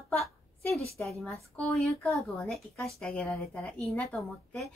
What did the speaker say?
っぱ整理してあります。こういうカーブをね、活かしてあげられたらいいなと思って。